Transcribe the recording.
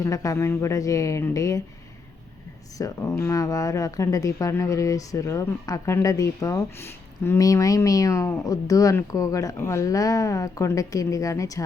Comment కూడా చేయండి. So మా వారు అఖండ దీపాన్ని వెలిగిస్తారు. అఖండ దీపం మేము వద్దు అనుకోవడం వల్ల కొండెక్కింది కానీ.